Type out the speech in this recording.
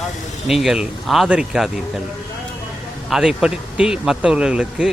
நீங்கள் ஆதரிக்காதீர்கள். அதை பற்றி மற்றவர்களுக்கு.